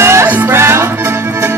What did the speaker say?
Sprout.